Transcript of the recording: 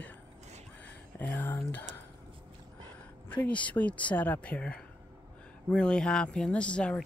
And pretty sweet setup here. Really happy. And this is our